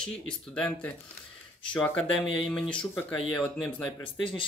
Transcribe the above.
І студенти, що Академія імені Шупика є одним з найпрестижніших.